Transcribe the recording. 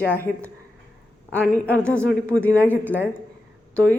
आहेत आणि अर्धा जोडी पुदिना घेतला आहे, तोही.